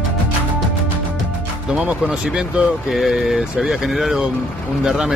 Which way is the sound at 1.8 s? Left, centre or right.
Centre.